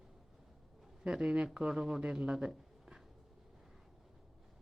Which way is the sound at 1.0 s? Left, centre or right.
Right.